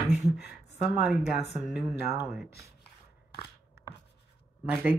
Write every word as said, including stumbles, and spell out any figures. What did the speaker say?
Somebody got some new knowledge. Like they